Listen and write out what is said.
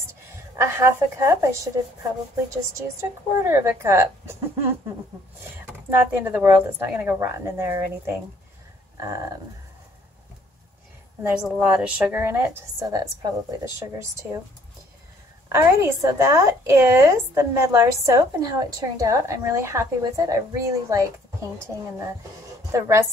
A half a cup. I should have probably just used a quarter of a cup. Not the end of the world. It's not going to go rotten in there or anything. And there's a lot of sugar in it, so that's probably the sugars too. Alrighty, so that is the Medlar soap and how it turned out. I'm really happy with it. I really like the painting and the rest.